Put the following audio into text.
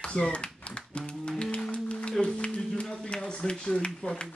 So, if you do nothing else, make sure you fucking.